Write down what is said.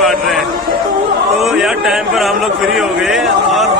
बांट रहे हैं। तो यार टाइम पर हम लोग फ्री हो गए और।